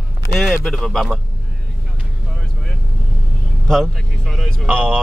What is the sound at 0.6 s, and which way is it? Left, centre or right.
Speech, centre.